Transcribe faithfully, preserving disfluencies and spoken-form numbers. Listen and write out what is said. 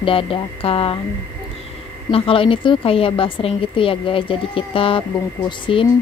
Dadakan. Nah, kalau ini tuh kayak basreng gitu ya guys. Jadi kita bungkusin.